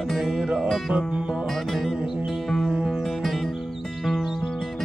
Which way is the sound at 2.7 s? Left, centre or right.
Centre.